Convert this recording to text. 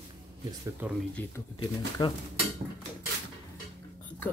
Este tornillito que tiene acá.